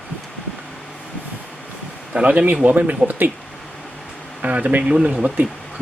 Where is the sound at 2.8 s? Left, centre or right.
Right.